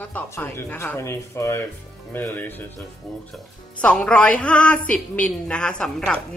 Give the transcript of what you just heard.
ก็ต่อไปนะคะ 225 milliliters of water. 250 มิลนะคะสำหรับ